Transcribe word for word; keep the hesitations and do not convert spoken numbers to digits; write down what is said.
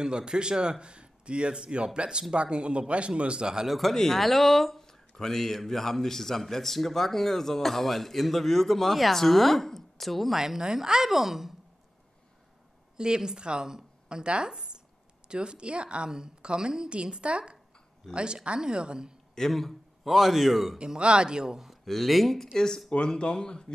In der Küche, die jetzt ihr Plätzchenbacken unterbrechen musste. Hallo Conny. Hallo. Conny, wir haben nicht zusammen Plätzchen gebacken, sondern haben ein Interview gemacht ja, zu... zu meinem neuen Album Lebenstraum. Und das dürft ihr am kommenden Dienstag euch anhören. Im Radio. Im Radio. Link ist unterm